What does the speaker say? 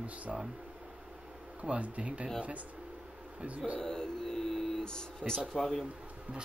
Muss ich sagen. Guck mal, der hängt da hinten fest. Voll süß. Süß. Fürs Aquarium.